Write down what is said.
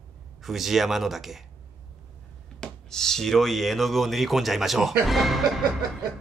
藤山のだけ白い絵の具を塗り込んじゃいましょう。